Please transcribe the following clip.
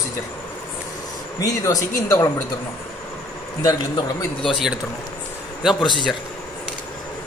Procedure. மீதி தோசைக்கு இந்த குழம்பு எடுத்துடணும். இந்த இருக்குல்ல இந்த குழம்பு இந்த தோசைக்கு எடுத்துடணும். இதுதான் ப்ரொசீஜர்.